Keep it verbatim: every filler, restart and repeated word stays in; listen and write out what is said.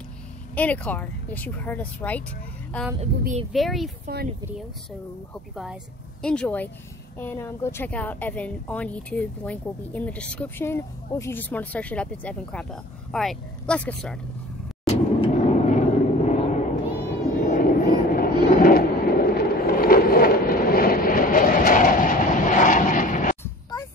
In a car. Yes, you heard us right. Um, it will be a very fun video, so hope you guys enjoy. And um, go check out Evan on YouTube. The link will be in the description, or if you just want to search it up, it's Evan Crappell. All right, let's get started.